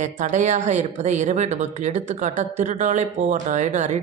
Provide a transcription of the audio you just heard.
தடையாக இருப்பதை இறைவன் நமக்கு எடுத்துக்காட்ட திருநாளைப் போவார் நாயனாரின்.